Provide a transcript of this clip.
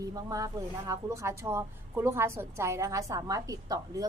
มากๆเลยนะคะ คุณลูกค้าชอบ คุณลูกค้าสนใจนะคะ สามารถติดต่อเลือก